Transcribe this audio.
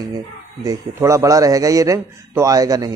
देखिए थोड़ा बड़ा रहेगा ये रिंग तो आएगा नहीं।